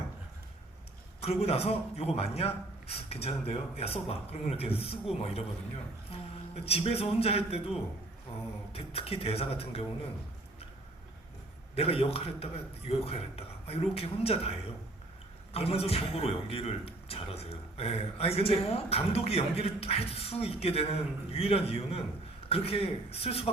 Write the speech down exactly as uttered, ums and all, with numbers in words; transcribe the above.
그러고 나서 요거 맞냐? 괜찮은데요? 야, 써봐. 그러면 이렇게 쓰고 막 이러거든요. 어. 집에서 혼자 할 때도 어, 대- 특히 대사 같은 경우는 내가 이 역할 했다가 이 역할 했다가 막 이렇게 혼자 다 해요. 그러면서 참고로 연기를 잘하세요. 예, 아니 근데 진짜요? 감독이 연기를 할 수 있게 되는 유일한 이유는 그렇게 쓸 수밖에.